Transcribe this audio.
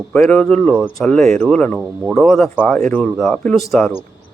30 రోజుల్లో చల్లే ఎరువులను మూడవ దఫా ఎరువులుగా పిలుస్తారు.